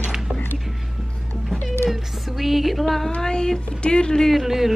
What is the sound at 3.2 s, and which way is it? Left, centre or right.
Child singing, left.